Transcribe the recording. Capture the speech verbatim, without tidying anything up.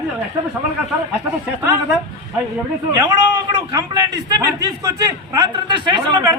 Establish అవ్వాలి కదా sir, establish చేస్తున్నాం కదా ఎవిడెన్స్. ఎవడో ఒకడు కంప్లైంట్ ఇస్తే మీరు తీసుకొచ్చి రాత్రంతా స్టేషన్ లో.